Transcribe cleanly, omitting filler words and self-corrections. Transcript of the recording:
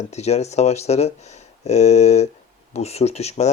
Ticaret savaşları, bu sürtüşmeler.